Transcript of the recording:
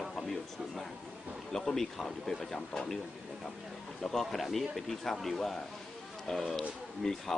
ความนิยมสูงมาก แล้วก็มีข่าวอยู่เป็นประจำต่อเนื่องนะครับ แล้วก็ขณะนี้เป็นที่ทราบดีว่า มีข่าว